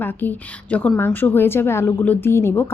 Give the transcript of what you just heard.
বাকি যখন মাংস হয়ে যাবে আলুগুলো দিয়ে নিব।